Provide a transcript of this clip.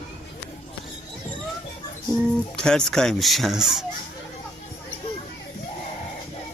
Ters kaymış yalnız.